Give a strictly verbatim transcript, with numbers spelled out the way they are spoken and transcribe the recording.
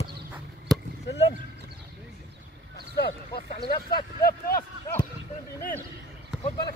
سلم. أحسنت، وسع لنفسك، لف لف، استلم بيمينك، خد بالك.